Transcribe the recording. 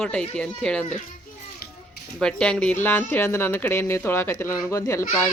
ಐತಿ ಅಂತ ಹೇಳಂದ್ರಿ. ಬಟ್ಟೆ ಅಂಗಡಿ ಇಲ್ಲ ಅಂತ ಹೇಳಂದ್ರೆ ನನ್ನ ಕಡೆ ಏನು ನೀವು ತೊಳಕತ್ತಿಲ್ಲ, ನನಗೊಂದು ಹೆಲ್ಪ್.